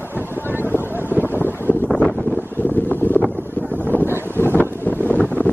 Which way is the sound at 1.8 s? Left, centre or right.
Left.